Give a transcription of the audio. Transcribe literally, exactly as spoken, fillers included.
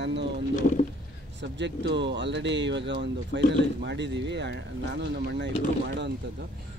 ನಾನು ಒಂದು subject already ಇವಾಗ ಒಂದು ಫೈನಲೈಸ್ ಮಾಡಿದ್ದೀವಿ. ನಾನು ನಮ್ಮ ಅಣ್ಣ ಇಬ್ಬರು ಮಾಡೋ ಅಂಥದ್ದು.